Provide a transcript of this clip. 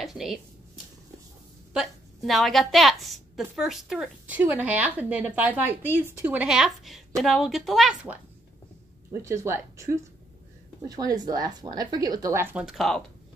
That's neat. But now I got that, the first 2.5, and then if I buy these 2.5, then I will get the last one, which is what? Truth? Which one is the last one? I forget what the last one's called.